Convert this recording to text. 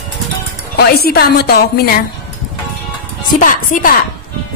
O, isipa mo to, Mina. Sipa, sipa.